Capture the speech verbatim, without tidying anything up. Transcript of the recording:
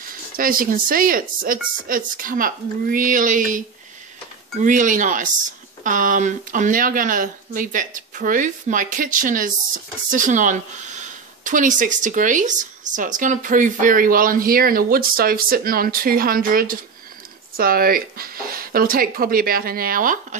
So as you can see, it's it's it's come up really, really nice. Um, I'm now going to leave that to prove. My kitchen is sitting on twenty-six degrees, so it's going to prove very well in here, and the wood stove sitting on two hundred, so it'll take probably about an hour. I